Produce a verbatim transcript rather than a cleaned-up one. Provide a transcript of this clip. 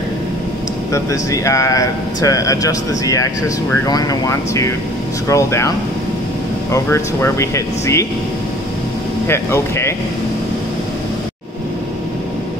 That the Z, uh, to adjust the Z axis, we're going to want to scroll down over to where we hit Z, hit okay.